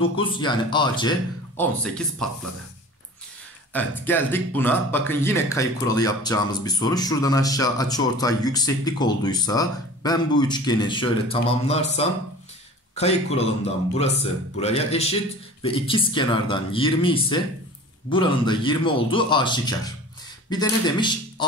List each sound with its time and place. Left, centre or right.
0.0 s speech: centre
1.6 s speech: centre
3.7 s speech: centre
14.6 s a man's voice: centre